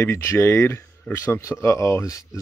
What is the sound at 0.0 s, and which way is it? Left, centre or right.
Speech, left.